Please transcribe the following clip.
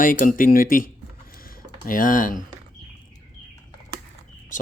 May continuity. Ayan.